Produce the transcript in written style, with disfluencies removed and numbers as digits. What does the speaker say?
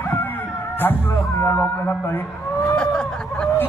ชักเริ่มมีอารมณ์แล้วครับตอนนี้